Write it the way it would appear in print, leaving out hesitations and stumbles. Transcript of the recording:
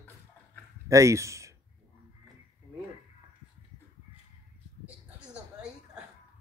É isso. Eita, peraí, cara.